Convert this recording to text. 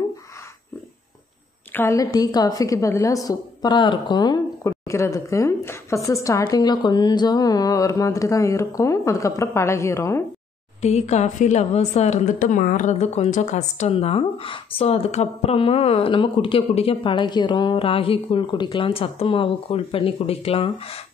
காலைல டீ காஃபிக்கு பதிலாக சூப்பராக இருக்கும் குடிக்கிறதுக்கு. ஃபஸ்ட்டு ஸ்டார்டிங்கில் கொஞ்சம் ஒரு மாதிரி தான் இருக்கும், அதுக்கப்புறம் பழகிரும். டீ காஃபி லவ்வர்ஸாக இருந்துட்டு மாறுறது கொஞ்சம் கஷ்டம்தான். ஸோ அதுக்கப்புறமா நம்ம குடிக்க குடிக்க பழகிரும். ராகி கூழ் குடிக்கலாம், சத்து மாவு கூழ் பண்ணி குடிக்கலாம்.